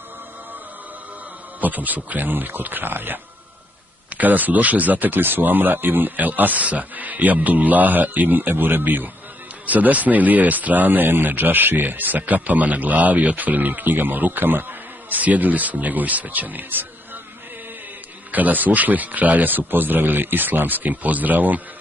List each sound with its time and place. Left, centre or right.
1.6 s speech: right
18.3 s speech: right